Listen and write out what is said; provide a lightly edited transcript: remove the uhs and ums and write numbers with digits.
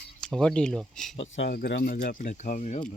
વડીલો. 50 ગ્રામ જ આપણે ખાવી હો.